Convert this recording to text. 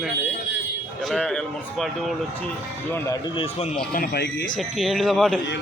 ఇలా మున్సిపాలిటీ వాళ్ళు వచ్చి ఇదిగోండి అడ్డు చేసుకుంది మొత్తాన్ని పైకి. చెట్టు ఏళ్ళతో పాటు.